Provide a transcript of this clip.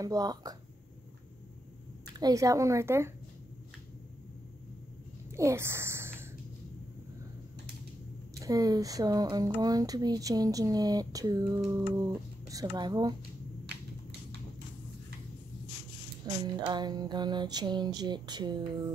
Block. Hey, is that one right there? Yes. Okay, so I'm going to be changing it to survival. And I'm gonna change it to